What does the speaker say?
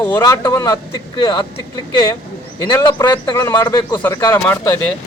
ಹೋರಾಟವನ್ನು ಹತ್ತಿಕ್ಲಿಕ್ಕೆ ಏನೆಲ್ಲ ಪ್ರಯತ್ನಗಳನ್ನು ಮಾಡಬೇಕು ಸರ್ಕಾರ ಮಾಡ್ತಾ ಇದೆ.